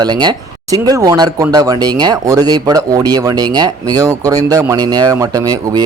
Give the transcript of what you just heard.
இல்லைங்க. Single owner கொண்ட வண்டிங்க. ஒரு கைப்பட ஓடிய வண்டிங்க. மிகவும் குறைந்த மணி நேரம் மட்டுமே.